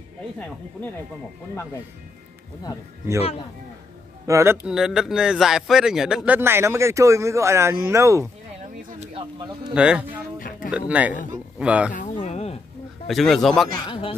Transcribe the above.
Đấy này mà không cuốn này còn một cuốn mang về. Cuốn nào được. Nhiều. Đất đất dài phết đấy nhỉ, đất này nó mới cái trôi mới gọi là nâu. Đấy. Đất này vâng. Nói chung là gió bắc.